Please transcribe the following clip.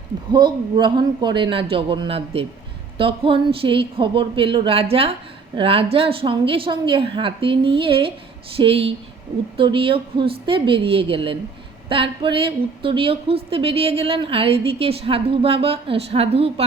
ভোগ গ্রহণ করে না জগন্নাথ দেব। তখন সেই খবর পেল রাজা। রাজা সঙ্গে সঙ্গে হাতি নিয়ে সেই উত্তরীয় খুঁজতে বেরিয়ে গেলেন। তারপরে উত্তরীয় খুঁজতে বেরিয়ে গেলেন, আর এদিকে সাধু বাবা সাধু।